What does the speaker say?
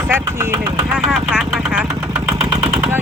ZT 155 พัทนะคะ